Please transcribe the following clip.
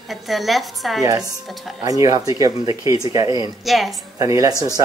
At the left side is the toilet. And you have to give him the key to get in. Yes. Then he lets himself.